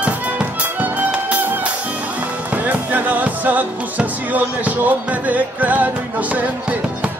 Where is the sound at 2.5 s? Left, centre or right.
Right.